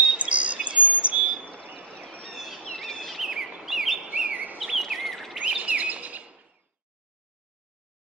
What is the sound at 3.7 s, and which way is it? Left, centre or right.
Chirp, centre.